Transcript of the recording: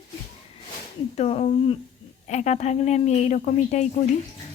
তো একা থাকলে আমি এইরকমইটাই করি।